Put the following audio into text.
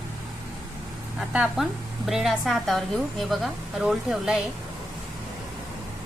आता आपण ब्रेड असा हातावर घेऊ. हे बघा, रोल ठेवला आहे.